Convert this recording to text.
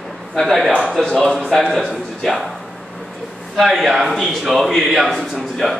那代表这时候是不是三者成直角？太阳、地球、月亮是不是成直角？